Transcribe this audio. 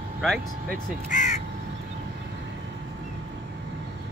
Right? Let's see.